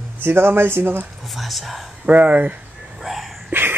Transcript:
Sino ka, Miles? Sino ka? Mufasa. Rar.